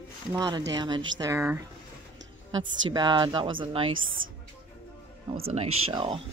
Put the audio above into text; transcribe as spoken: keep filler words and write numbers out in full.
A lot of damage there. That's too bad. That was a nice, that was a nice shell.